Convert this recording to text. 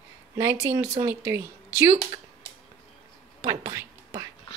19 to 23. Juke. Bye, bye, bye.